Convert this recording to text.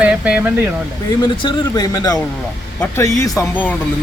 Payment ചെയ്യണമല്ലേ? Payment ചെറിയൊരു payment ആവുള്ളൂ. പക്ഷേ ഈ സംഭവം ഉണ്ടല്ലോ.